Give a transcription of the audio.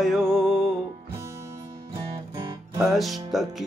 よ。明日。